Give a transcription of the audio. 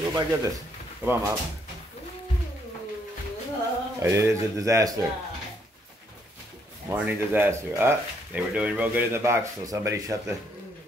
Oh my goodness. Come on, Mom. It is a disaster. Morning disaster. They were doing real good in the box, so somebody shut the.